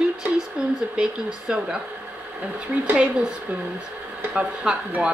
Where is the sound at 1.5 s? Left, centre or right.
Centre.